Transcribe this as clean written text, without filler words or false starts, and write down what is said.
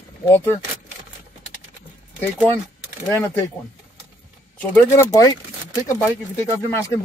Walter, take one. Elena, take one. So they're going to bite. Take a bite. You can take off your mask and